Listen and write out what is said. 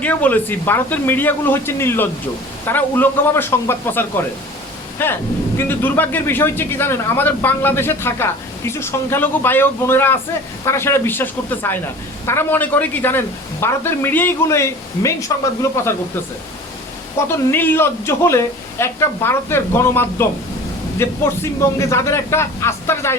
আগেও বলেছি, ভারতের মিডিয়াগুলো হচ্ছে নির্লজ্জ, তারা উলঙ্গভাবে সংবাদ প্রচার করে। হ্যাঁ, কিন্তু দুর্ভাগ্যের বিষয় হচ্ছে কি জানেন, আমাদের বাংলাদেশে থাকা কিছু সংখ্যালঘু ভাই ও বোনেরা আছে, তারা সেটা বিশ্বাস করতে চায় না। তারা মনে করে কি জানেন, ভারতের মিডিয়াগুলোই মেইন সংবাদগুলো প্রচার করতেছে। কত নির্লজ্জ হলে একটা ভারতের গণমাধ্যম, যে পশ্চিমবঙ্গে যাদের একটা আস্থার জায়গা।